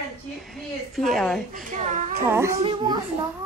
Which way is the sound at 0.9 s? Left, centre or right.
Centre.